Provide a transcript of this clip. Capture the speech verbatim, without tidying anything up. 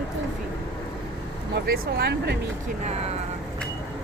Nunca ouvi. Uma vez falaram pra mim que na...